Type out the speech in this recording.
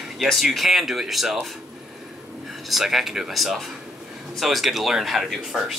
Yes, you can do it yourself, just like I can do it myself. It's always good to learn how to do it first.